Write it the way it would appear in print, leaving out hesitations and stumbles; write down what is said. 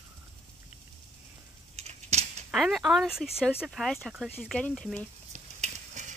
I'm honestly so surprised how close she's getting to me.